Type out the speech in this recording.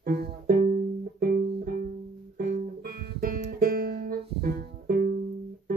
(no speech)